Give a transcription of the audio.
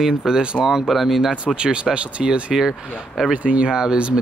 For this long, but I mean, that's what your specialty is here. Yeah. Everything you have is